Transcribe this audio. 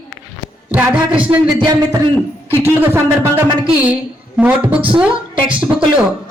రాధాకృష్ణన్ విద్యామిత్ర కిట్ల సందర్భంగా మనకి note books, text బుక్లు.